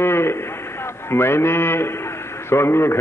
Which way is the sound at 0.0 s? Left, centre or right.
Left.